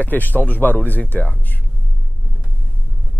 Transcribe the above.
A questão dos barulhos internos.